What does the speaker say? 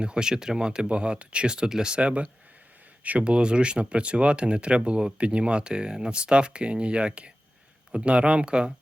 Не хоче тримати багато, чисто для себе, щоб було зручно працювати, не треба було піднімати надставки ніякі. Одна рамка.